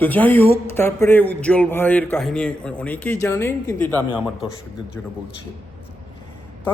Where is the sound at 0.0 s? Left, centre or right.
Centre.